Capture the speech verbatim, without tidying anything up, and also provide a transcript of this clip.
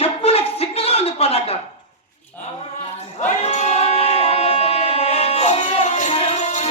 చెప్పు, నాకు సిగ్గుగా ఉంది పా నాకు.